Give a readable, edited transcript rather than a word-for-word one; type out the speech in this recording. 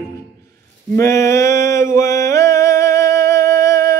Me duele.